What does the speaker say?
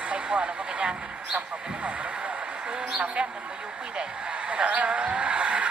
ไปกว่าแล้วก็ไปย่างหนีกลับเข้าไปในห้องแล้วเมื่อถ้าแฟนเพิ่นบ่อยู่คุยได้แต่ถ้าแฟนเพิ่นอยู่บ่คุย